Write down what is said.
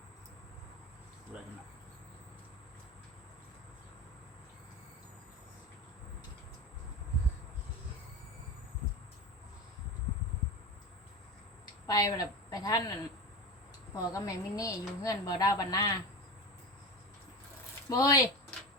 บ่ได้จังได ไปแบบไปท่านนั่น พ่อกับแม่มินนี่อยู่เฮือนบ่อดาวบันนา โบย